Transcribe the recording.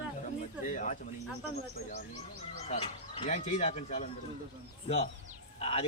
మధ్యే ఆచమనీయం సమర్పయామి. చాలు, ఏం చేయి దాకండి చాలు అందరూ. అది.